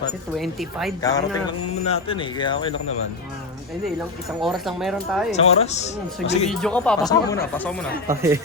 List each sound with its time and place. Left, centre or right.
0.3 s speech: centre
1.0 s speech: centre
4.4 s speech: centre
5.3 s speech: left
6.5 s speech: centre
8.0 s speech: centre